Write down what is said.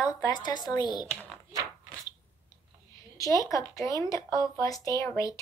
Fast asleep. Jacob dreamed of a stairway.